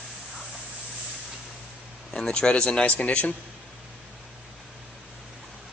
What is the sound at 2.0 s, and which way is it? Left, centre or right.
A man's voice, centre.